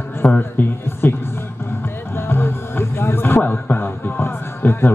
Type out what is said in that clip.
36. 12 penalty points. It's a